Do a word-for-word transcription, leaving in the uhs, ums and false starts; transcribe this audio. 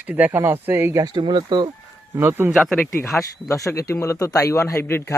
দেখানো হচ্ছে। এই ঘাসটি মূলত নতুন জাতের একটি ঘাস। দর্শক, এটি মূলত তাইওয়ান হাইব্রিড ঘাস।